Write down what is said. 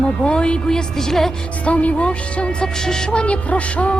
Obojgu jest źle z tą miłością, co przyszła nieproszona.